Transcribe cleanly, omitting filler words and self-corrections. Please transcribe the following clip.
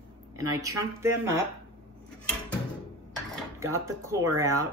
And I chunked them up, got the core out.